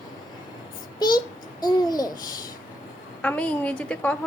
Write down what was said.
Speak English. আমি ইংরেজিতে কথা।